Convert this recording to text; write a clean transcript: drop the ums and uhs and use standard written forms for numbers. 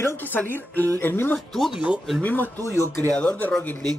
Tuvieron que salir el mismo estudio creador de Rocket League.